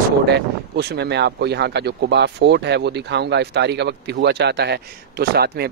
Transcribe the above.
Episode है उसमें मैं आपको यहाँ का जो कुबा फोर्ट है वो दिखाऊंगा। इफ्तारी का वक्त भी हुआ चाहता है तो साथ में।